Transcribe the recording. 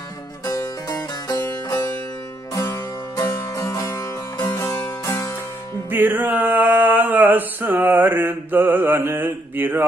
Bir asardan bir.